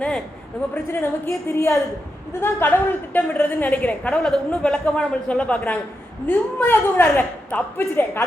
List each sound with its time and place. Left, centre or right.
0.7 s a woman's voice: left
2.4 s a woman's voice: left